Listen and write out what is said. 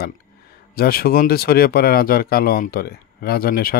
যার সুগন্ধি ছড়িয়ে পড়ে রাজার কালো অন্তরে। রাজা নেশার।